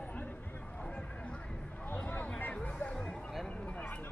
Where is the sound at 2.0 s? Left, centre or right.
Left.